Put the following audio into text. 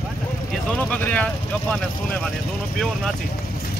ये दोनों बकरियां गब्बन है, सोने वाली, दोनों प्योर नाची।